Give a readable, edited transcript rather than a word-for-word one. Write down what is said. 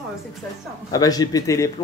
C'est que ça tient. Ah bah j'ai pété les plombs.